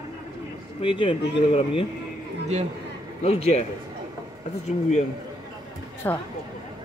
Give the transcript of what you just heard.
Pojedziemy później rowerami, nie? Gdzie? No gdzie? A co ci mówiłem? Co?